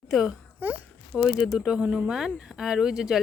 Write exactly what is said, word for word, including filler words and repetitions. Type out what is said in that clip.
তো ওই যে দুটো হনুমান আর ওই যে জল।